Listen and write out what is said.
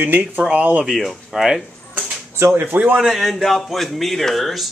Unique for all of you, right? So if we want to end up with meters,